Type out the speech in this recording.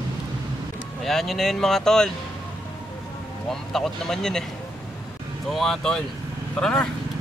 Hayaan nyo na yun mga tol. Mukhang takot naman yun eh. Oo nga, tol. Tara na.